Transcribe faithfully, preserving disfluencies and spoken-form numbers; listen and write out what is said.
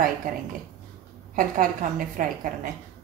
Fry करेंगे, हल्का हल्का हमने फ्राई करना है।